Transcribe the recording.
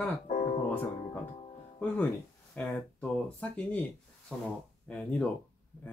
からこの和声音に向かうとか、こういうふうに、先にその、2度、